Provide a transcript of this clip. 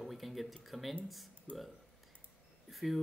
We can get the comments. Well, if you